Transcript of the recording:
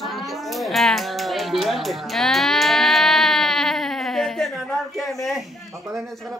Ente, nanan keme.